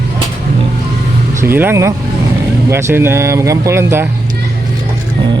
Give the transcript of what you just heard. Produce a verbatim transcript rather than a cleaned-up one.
Sige lang, no. Basin uh, magampo lang ta. Uh,